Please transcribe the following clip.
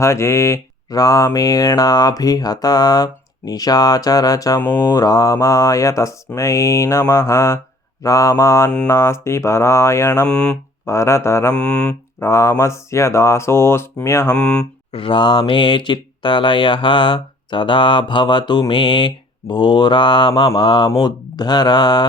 भजे। रामेणाभिहत निशाचरचमू रामाय तस्मै नमः। रामान्नास्ति परायणं परतरं रामस्य दासोऽस्म्यहम्। रामे चित्तलयः सदा भवतु मे भो राम मामुद्धर।